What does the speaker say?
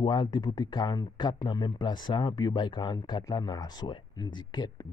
L te pote 44 nan menm plas sa, epi yo bay 44 la nan aswè. M di kèt.